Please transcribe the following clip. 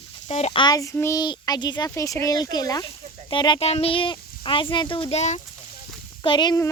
तर आज मी आजीचा फेस रिअल केला. तर आता मी आज नाही तर उद्या करेल मी.